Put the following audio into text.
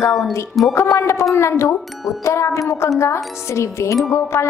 ఉంది. ముఖమండపం నందు ఉత్తరాభిముఖంగా శ్రీ వేణుగోపాల